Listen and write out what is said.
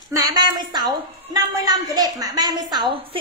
Mã 36, 55 cái đẹp mã 36.